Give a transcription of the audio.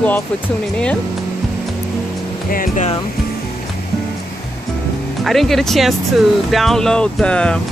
All for tuning in. And I didn't get a chance to download the